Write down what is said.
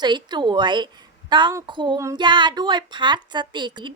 สวยๆ ต้องคลุมหญ้าด้วยพลาสติกสี